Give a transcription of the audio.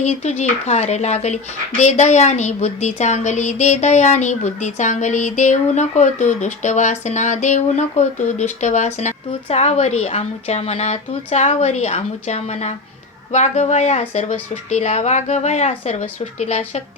ही तुझी फार लागली. दे दयानी बुद्धी चांगली, दे दयानी बुद्धी चांगली. देऊ नको तू दुष्ट वासना, देऊ नको तू दुष्ट वासना. तू चावरी आमुच्या मना, तू चावरी आमुच्या मना. वागवया सर्व सृष्टीला, वागवया सर्व सृष्टीला. शक्ती.